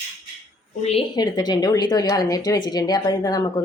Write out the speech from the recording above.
ഉള്ളി എടുത്തിട്ടുണ്ട്. ഉള്ളി തൊലി കളഞ്ഞിട്ട് വെച്ചിട്ടുണ്ട്. അപ്പോൾ ഇത് നമുക്കൊന്ന്